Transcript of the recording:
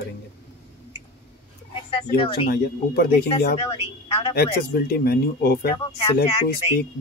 करेंगे। ये ऑप्शन आ गया। ऊपर देखेंगे आप accessibility menu of है, select to speak.